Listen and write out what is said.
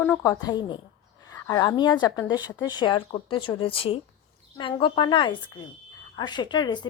কোনো কথাই নেই। আর আমি আজ আপনাদের সাথে শেয়ার করতে চলেছি ম্যাঙ্গো পানা আইসক্রিম, আর সেটার রেসিপি।